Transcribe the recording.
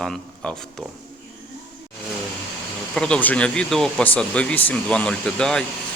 Авто. Продовження відео: Passat B8 2.0 TDI.